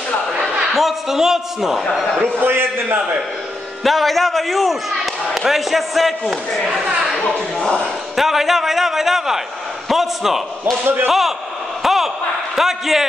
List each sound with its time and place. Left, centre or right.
0.7 s a man's voice: centre
2.4 s a man's voice: right
3.8 s speech: centre
7.5 s a man's voice: centre
8.2 s speech: centre
10.6 s speech: right
11.1 s speech: centre
11.8 s a sound: centre
12.5 s speech: centre